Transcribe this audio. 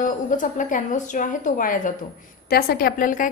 उगाच आपला कॅनव्हास जो आहे तो वाया जातो. त्यासाठी आपल्याला काय